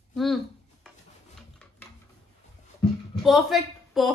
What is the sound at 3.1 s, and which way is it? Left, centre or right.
A woman's voice, centre.